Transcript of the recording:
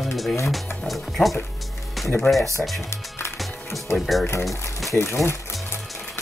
In the band, trumpet in the brass section. Just play baritone occasionally.